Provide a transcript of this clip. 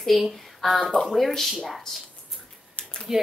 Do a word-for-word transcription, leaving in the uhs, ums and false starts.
Thing, um, but where is she at? Yeah.